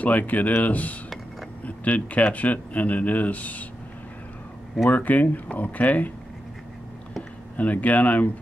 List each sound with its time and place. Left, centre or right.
0.0 s speech: left
4.8 s speech: left
7.5 s speech: left